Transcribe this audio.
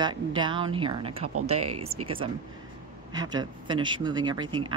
Back down here in a couple days because I have to finish moving everything